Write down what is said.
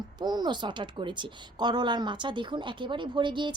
সম্পূর্ণ sort out করেছি। করলার মাচা দেখুন একেবারে ভরে গিয়েছে।